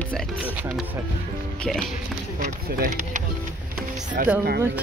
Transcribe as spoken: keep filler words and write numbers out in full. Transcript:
Sunset. The sunset Okay. for today. Still looking.